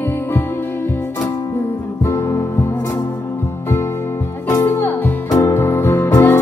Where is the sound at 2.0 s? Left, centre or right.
Left.